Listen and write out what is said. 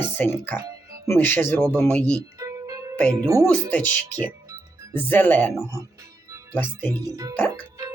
Ми ще зробимо їй пелюсточки зеленого пластиліну, так?